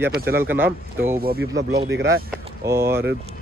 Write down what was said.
अपना चैनल का नाम। तो वो अभी अपना ब्लॉग देख रहा है और।